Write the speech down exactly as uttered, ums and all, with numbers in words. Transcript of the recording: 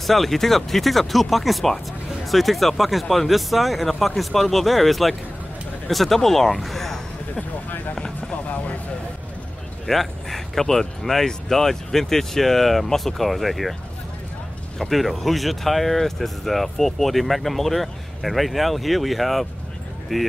Sally, he takes up he takes up two parking spots. So he takes up a parking spot on this side and a parking spot over there. It's like it's a double long. Yeah, a couple of nice Dodge vintage uh, muscle cars right here. Complete with the Hoosier tires. This is a four forty Magnum motor, and right now here we have the